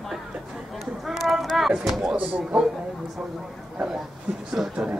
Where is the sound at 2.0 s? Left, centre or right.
Right.